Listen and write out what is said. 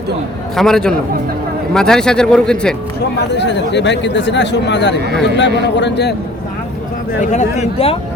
খামারের জন্য। মাঝারি সাইজের গরু কিনছেন? সব মাঝারি সাইজের, যে ভাই কিনতেছি না সব মাঝারি। এগুলাই মনে করেন যে এখানে তিনটা।